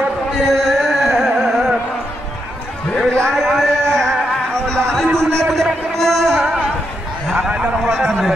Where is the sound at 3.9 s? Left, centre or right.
Centre.